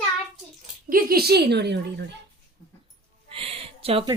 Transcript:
ಕಿಶಿ ನೋಡಿ ನೋಡಿ ನೋಡಿ, ಚಾಕ್ಲೇಟ್.